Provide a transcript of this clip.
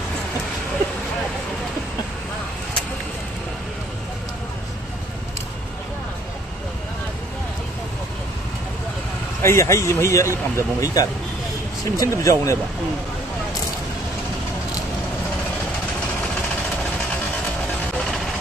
ꯑꯩ ꯍꯩꯁꯦ, ꯃꯍꯤꯁꯦ ꯑꯩ ꯄꯥꯝꯖꯕ ꯃꯍꯤ ꯇꯥꯔꯦ꯫ ꯁꯤꯟ ꯁꯤꯟꯗꯕꯁꯨ ꯌꯥꯎꯕꯅꯦꯕ꯫